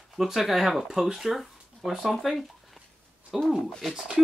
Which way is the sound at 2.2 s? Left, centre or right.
Centre.